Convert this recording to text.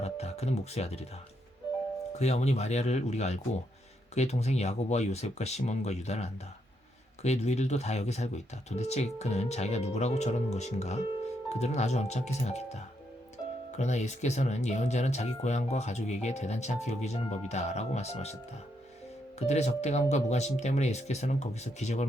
알았다. 그는 목수의 아들이다. 그의 어머니 마리아를 우리가 알고 그의 동생 야고보와 요셉과 시몬과 유다를 안다. 그의 누이들도 다 여기 살고 있다. 도대체 그는 자기가 누구라고 저러는 것인가? 그들은 아주 언짢게 생각했다. 그러나 예수께서는 예언자는 자기 고향과 가족에게 대단치 않게 여겨지는 법이다 라고 말씀하셨다. 그들의 적대감과 무관심 때문에 예수께서는 거기서 기적을